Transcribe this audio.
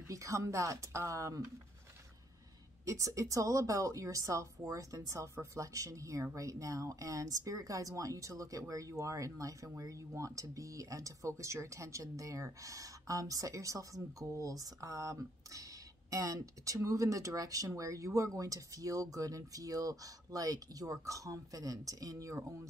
Become that, it's all about your self-worth and self-reflection here right now. And spirit guides want you to look at where you are in life and where you want to be and to focus your attention there. Set yourself some goals, and to move in the direction where you are going to feel good and feel like you're confident in your own